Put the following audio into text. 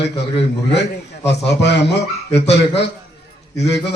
కరగై మురుగై ఆ సాపాయమ్మ ఎత్తలేక ఇదైతే.